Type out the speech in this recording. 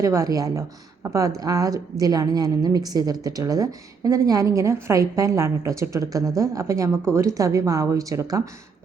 അറിയാമല്ലോ. അപ്പോൾ അത് ആ ഇതിലാണ് ഞാനൊന്ന് മിക്സ് ചെയ്തെടുത്തിട്ടുള്ളത്. എന്നിട്ട് ഞാനിങ്ങനെ ഫ്രൈ പാനിലാണ് കേട്ടോ ചുട്ടെടുക്കുന്നത്. അപ്പോൾ നമുക്ക് ഒരു തവി മാവ് ഒഴിച്ചെടുക്കാം.